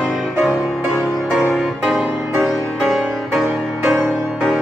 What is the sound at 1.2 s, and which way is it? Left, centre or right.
Music, centre.